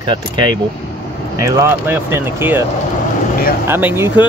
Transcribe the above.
Cut the cable. Ain't a lot left in the kit. Yeah. I mean, you could.